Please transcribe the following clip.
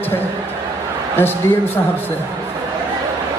है SDM साहब से।